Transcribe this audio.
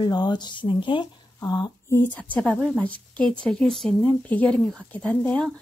넣어주시는 게 이 잡채밥을 맛있게 즐길 수 있는 비결인 것 같기도 한데요.